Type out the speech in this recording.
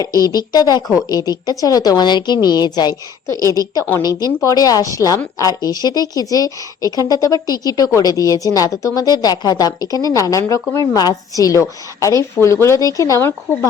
আর এই দিকটা দেখো, এদিকটা চলো তোমাদেরকে নিয়ে যাই। তো এদিকটা অনেকদিন পরে আসলাম, আর এসে দেখি যে এখানটাতে আবার টিকিটও করে দিয়েছে, না তো তোমাদের দেখাতাম। এখানে নানান রকমের মাছ ছিল, আর এই ফুলগুলো দেখে না আমার খুব